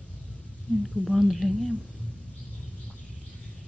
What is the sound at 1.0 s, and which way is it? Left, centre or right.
Speech, centre.